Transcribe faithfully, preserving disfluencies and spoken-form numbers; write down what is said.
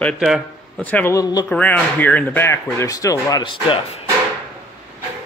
But uh, let's have a little look around here in the back where there's still a lot of stuff.